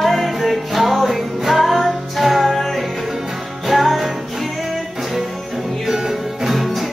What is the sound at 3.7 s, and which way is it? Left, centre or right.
Music, centre.